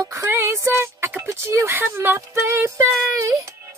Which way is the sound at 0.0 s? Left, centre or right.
Right.